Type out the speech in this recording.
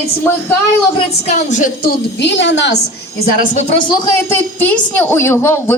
Михайло Грицкан вже тут біля нас. І зараз ви прослухаєте пісню у його.